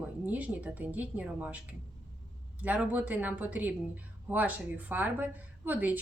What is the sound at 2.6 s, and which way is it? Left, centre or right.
Speech, centre.